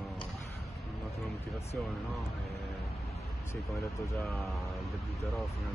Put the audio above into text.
Un'ottima motivazione, no? E sì, come detto già, debutterò.